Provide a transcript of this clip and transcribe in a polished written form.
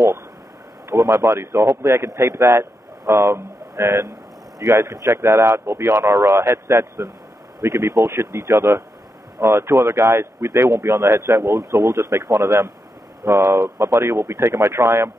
With my buddy. So hopefully I can tape that, and you guys can check that out. We'll be on our headsets, and we can be bullshitting each other. Two other guys, they won't be on the headset, so we'll just make fun of them. My buddy will be taking my Triumph.